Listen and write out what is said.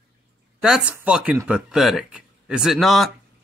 That's fucking pathetic, is it not?